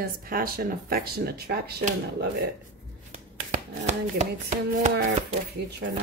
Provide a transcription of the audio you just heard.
Passion, affection, attraction. I love it. And give me two more for future.